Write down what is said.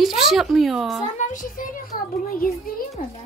Hiçbir şey yapmıyor. Sana bir şey söyleyeyim ha, bunu gezdireyim mi ben?